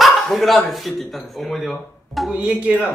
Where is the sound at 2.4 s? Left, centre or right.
Centre.